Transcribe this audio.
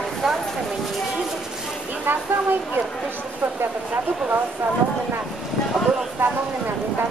Ренессанса, маньеризм. И на самый верх в 1605 году было установлено.